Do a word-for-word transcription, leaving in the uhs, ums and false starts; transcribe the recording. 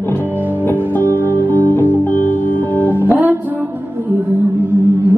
I don't believe in.